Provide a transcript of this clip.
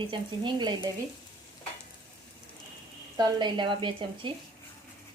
ચમચી હિંગ લઈ લેવી. તલ લઈ લેવા 2 ચમચી.